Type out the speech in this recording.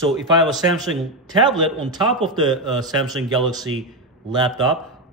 So if I have a Samsung tablet on top of the Samsung Galaxy laptop,